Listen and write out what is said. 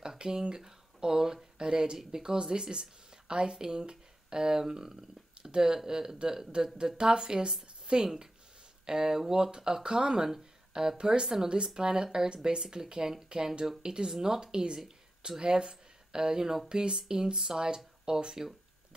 A king already, because this is, I think, the toughest thing what a common person on this planet Earth basically can do. It is not easy to have peace inside of you.